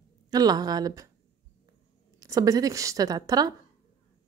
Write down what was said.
الله غالب. صبيت هذيك الشتا تاع التراب.